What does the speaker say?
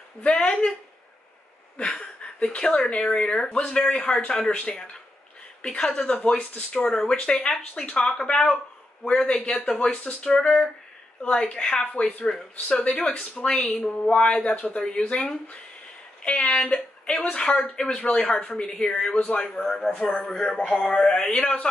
Then the killer narrator was very hard to understand because of the voice distorter, which they actually talk about where they get the voice distorter like halfway through. So they do explain why that's what they're using. And it was hard, it was really hard for me to hear. It was like, you know, so